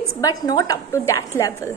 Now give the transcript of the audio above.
But not up to that level.